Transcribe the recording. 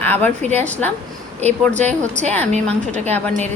আবার ফিরে আসলাম। এই পর্যায়ে হচ্ছে আমি মাংসটাকে আবার নেড়ে